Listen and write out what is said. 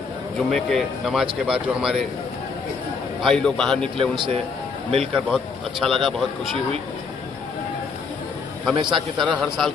जुम्मे के नमाज के बाद जो हमारे भाई लोग बाहर निकले, उनसे मिलकर बहुत अच्छा लगा, बहुत खुशी हुई। हमेशा की तरह हर साल।